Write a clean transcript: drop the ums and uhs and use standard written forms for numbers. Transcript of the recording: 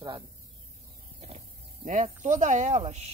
Né? Toda ela.